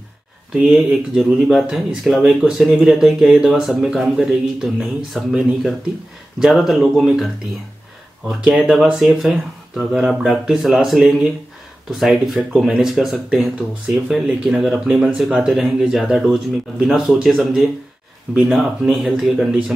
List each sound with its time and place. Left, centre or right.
0.5 s speech: centre
6.4 s speech: centre
8.3 s speech: centre